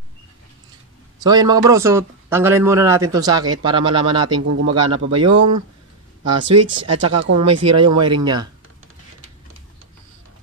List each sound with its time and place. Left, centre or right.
1.2 s a man's voice: centre
3.8 s speech: right
6.2 s speech: right
8.0 s a man's voice: centre